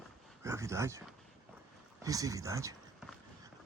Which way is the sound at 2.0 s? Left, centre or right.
Centre.